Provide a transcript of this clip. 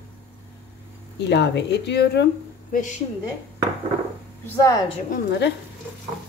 İlave ediyorum ve şimdi güzelce onları